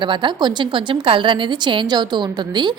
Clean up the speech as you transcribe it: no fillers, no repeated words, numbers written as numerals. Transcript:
తర్వాత కొంచెం కొంచెం కలర్ అనేది చేంజ్ అవుతూ ఉంటుంది.